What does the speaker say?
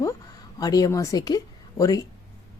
ஆடி அமாவாசைக்கு ஒரு